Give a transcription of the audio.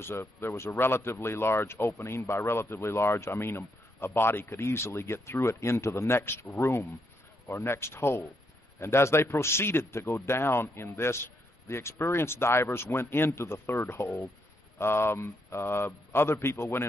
There was a relatively large opening. By relatively large, I mean a body could easily get through it into the next room or next hole. And as they proceeded to go down in this, the experienced divers went into the third hole. Other people went